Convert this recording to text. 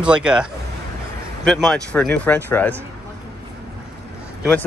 Like a bit much for new French fries. You want some?